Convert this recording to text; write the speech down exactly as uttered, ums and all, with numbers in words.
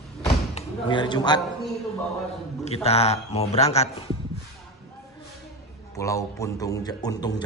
Ini hari Jumat, kita mau berangkat Pulau Puntung Untung.